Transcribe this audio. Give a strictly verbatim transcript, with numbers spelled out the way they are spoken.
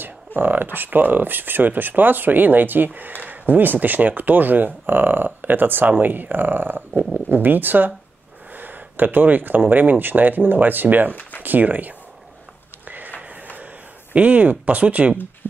Эту ситуа- всю эту ситуацию и найти, выяснить, точнее, кто же э, этот самый э, убийца, который к тому времени начинает именовать себя Кирой. И, по сути,